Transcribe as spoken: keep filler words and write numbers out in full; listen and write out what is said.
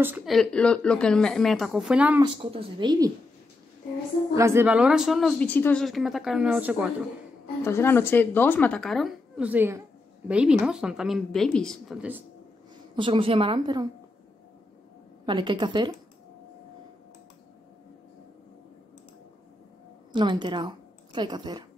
El, lo, lo que me, me atacó fue las mascotas de Baby. Las de Ballora son los bichitos esos que me atacaron en la noche cuatro. Entonces en la noche dos me atacaron los de Baby, ¿no? Son también babies. Entonces, no sé cómo se llamarán, pero... Vale, ¿qué hay que hacer? No me he enterado. ¿Qué hay que hacer?